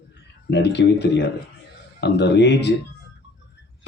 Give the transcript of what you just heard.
நடிக்கவே தெரியாது. அந்த ரேஜ்.